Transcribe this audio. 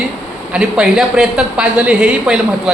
आणि पहिल्या प्रयत्नात पास झाले हेही पहिलं महत्त्वाचं.